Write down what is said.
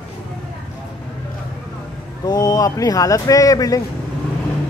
तो अपनी हालत में है ये बिल्डिंग?